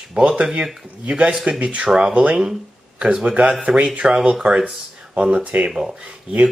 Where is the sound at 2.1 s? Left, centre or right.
Right.